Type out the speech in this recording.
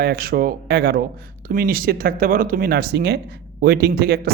111, তুমি নিশ্চিত থাকতে পারো তুমি নার্সিংয়ে ওয়েটিং থেকে একটা।